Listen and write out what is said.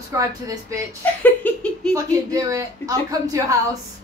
Subscribe to this bitch. Fucking do it. I'll come to your house.